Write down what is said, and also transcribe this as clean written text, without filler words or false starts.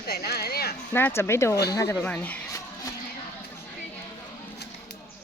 ใส่หน้าเนี่ย น่าจะไม่โดน น่าจะประมาณนี้